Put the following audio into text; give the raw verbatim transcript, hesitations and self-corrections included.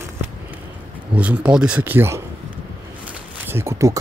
Usa um pau desse aqui, ó. Você cutuca.